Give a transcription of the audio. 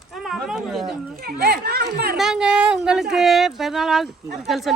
இந்தாங்க உங்களுக்கு பிறந்தநாள் வாழ்த்துக்கள்.